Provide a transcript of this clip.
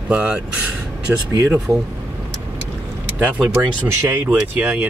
But just beautiful. Definitely bring some shade with you, you